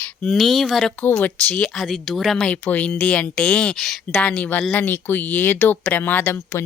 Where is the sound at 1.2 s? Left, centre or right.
Left.